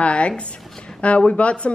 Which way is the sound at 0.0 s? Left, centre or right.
Left.